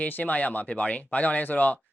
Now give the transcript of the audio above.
ရှင်းမှရမှာဖြစ်ပါတယ်။ဘာကြောင့်လဲဆိုတော့